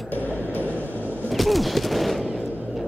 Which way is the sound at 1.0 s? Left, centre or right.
Right.